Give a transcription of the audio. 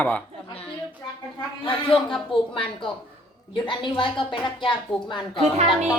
บ่ ทำนา ถ้าช่วงเขาปลูกมันก็หยุดอันนี้ไว้ก็ไปรับจ้างปลูกมันก่อน คือถ้ามี